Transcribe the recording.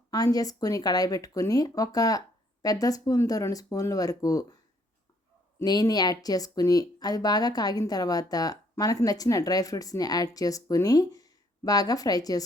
On చేసుకుని కడాయి పెట్టుకుని ఒక పెద్ద స్పూన్తో 2 స్పూన్ల వరకు నెయ్యిని యాడ్ చేసుకుని అది బాగా కాగిన తర్వాత మనకు నచ్చిన డ్రై ఫ్రూట్స్ని యాడ్ చేసుకుని బాగా ఫ్రై.